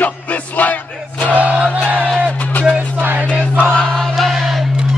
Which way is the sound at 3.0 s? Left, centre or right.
Right.